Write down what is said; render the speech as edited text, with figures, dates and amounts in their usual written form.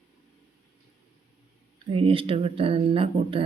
Video ഇഷ്ടപ്പെട്ടാൽ എല്ലാ കൂട്ടുകാരും.